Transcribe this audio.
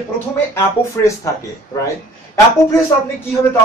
প্রথমে অ্যাপোফ্রেস থাকে, রাইট? অ্যাপোফ্রেস আপনি কিভাবে?